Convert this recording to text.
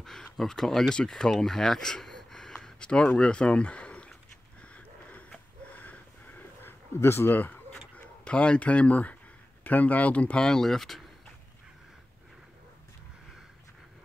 I guess you could call them hacks. Start with, this is a Tide Tamer 10,000 pound lift.